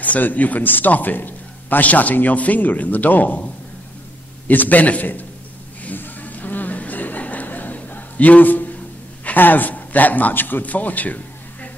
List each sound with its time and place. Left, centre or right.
0.0 s a man's voice: left
4.5 s a man's voice: left
5.9 s a sound: left
9.2 s a man's voice: left